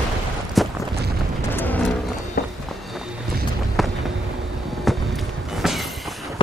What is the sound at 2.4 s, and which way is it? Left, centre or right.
Run, left.